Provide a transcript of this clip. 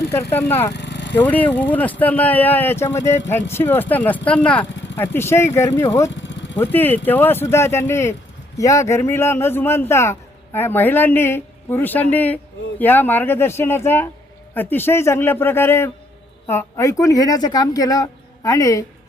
करताना एवढी ऊन असताना, याच्यामध्ये फॅनची व्यवस्था नसताना अतिशय गरमी होत होती, तेव्हासुद्धा त्यांनी या गरमीला न जुमानता महिलांनी, पुरुषांनी या मार्गदर्शनाचा अतिशय चांगल्या प्रकारे ऐकून घेण्याचं काम केलं आणि.